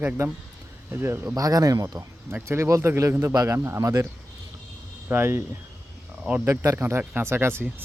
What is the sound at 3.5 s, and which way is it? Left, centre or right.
Speech, right.